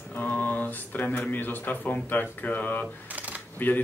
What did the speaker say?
S trénermi, so staffom, tak videli.